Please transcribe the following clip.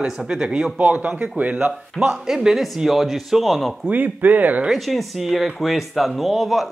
Sapete che io porto anche quella, ma ebbene sì, oggi sono qui per recensire questa nuova